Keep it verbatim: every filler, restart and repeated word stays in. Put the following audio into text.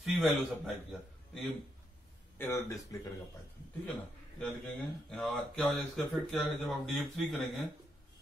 Three value supply किया तो ये एरर डिस्प्ले करेगा पाइथन, ठीक है ना। क्या लिखेंगे यहाँ, क्या हो जाएगा इसका इफेक्ट क्या है, जब आप D F three करेंगे।